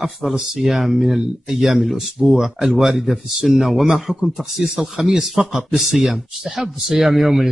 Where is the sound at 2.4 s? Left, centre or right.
Centre.